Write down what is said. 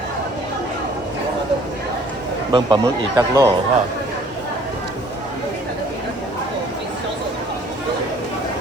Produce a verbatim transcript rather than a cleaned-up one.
เบิ่งปลาหมึกอีกจักโลพ่อ